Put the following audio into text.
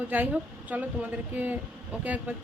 যাই হোক, চলো তোমাদেরকে ওকে একবার।